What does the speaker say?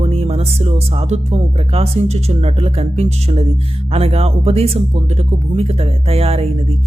నీ మనస్సులో సాధుత్వము ప్రకాశించుచున్నట్లు కనిపించుచున్నది. అనగా ఉపదేశం పొందుటకు భూమిక తయారైనది.